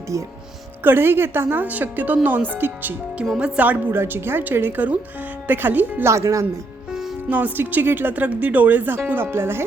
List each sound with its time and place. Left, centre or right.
0.1 s speech: right
0.9 s speech: right
3.3 s speech: centre
6.1 s speech: right
6.9 s music: centre
7.3 s speech: right